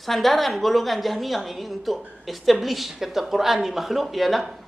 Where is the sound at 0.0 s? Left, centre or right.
Centre.